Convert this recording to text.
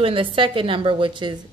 And the second number, which is